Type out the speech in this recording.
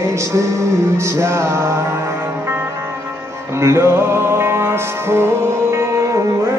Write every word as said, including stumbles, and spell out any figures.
Through time, I'm lost for.